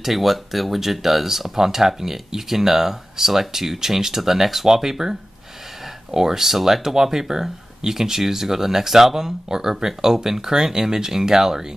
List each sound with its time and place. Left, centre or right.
0.0 s speech: centre
6.1 s speech: centre